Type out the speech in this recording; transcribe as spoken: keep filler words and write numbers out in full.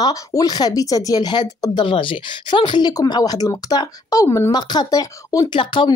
والخبيثه ديال هاد الدراجي. فنخليكم مع واحد المقطع او من مقاطع ونتلاقاو.